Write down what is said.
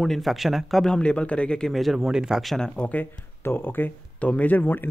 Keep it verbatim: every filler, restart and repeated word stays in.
Wound infection है। कब हम लेबल करेंगे कि major wound infection है? ओके, तो ओके तो मेजर वुंड।